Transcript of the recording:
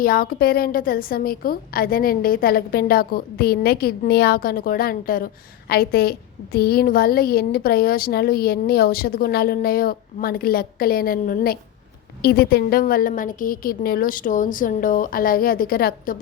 ఈ ఆకు పేరేంటో తెలుసా మీకు? అదేనండి తెలగపిండి ఆకు. దీన్నే కిడ్నీ ఆకు అని కూడా అంటారు. అయితే దీనివల్ల ఎన్ని ప్రయోజనాలు, ఎన్ని ఔషధ గుణాలు ఉన్నాయో మనకి లెక్కలేనన్ని ఉన్నాయి. ఇది తినడం వల్ల మనకి కిడ్నీలో స్టోన్స్ ఉండవు, అలాగే అధిక రక్త.